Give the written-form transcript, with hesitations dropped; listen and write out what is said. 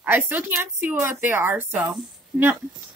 I still can't see what they are, so, yep.